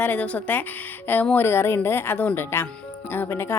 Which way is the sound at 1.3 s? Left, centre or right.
Left.